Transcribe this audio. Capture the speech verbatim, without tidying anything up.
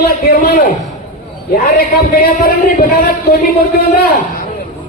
ತೀರ್ಮಾನ. ಯಾರೇ ಕಬ್ಬು ಕಡಿಯತ್ತಾರನ್ರಿ? ಬೇಕಾದ ತೋಟಿ ಕೊಡ್ತೀವಿ ಅಂದ್ರ.